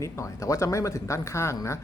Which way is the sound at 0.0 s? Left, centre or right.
Left.